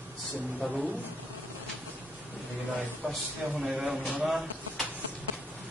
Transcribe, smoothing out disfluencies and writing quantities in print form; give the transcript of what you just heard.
Symbaloo. Mi wna i bastio hwnna i fewn hwnna.